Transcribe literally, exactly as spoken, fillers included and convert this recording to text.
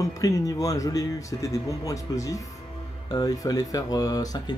Prix du niveau un, je l'ai eu, c'était des bonbons explosifs. Euh, il fallait faire euh, cinq.